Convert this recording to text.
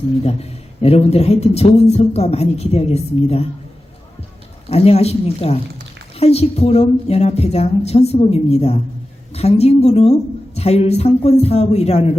여러분들 하여튼 좋은 성과 많이 기대하겠습니다. 안녕하십니까. 한식포럼 연합회장 천수봉입니다. 강진군의 자율상권사업의 일환으로.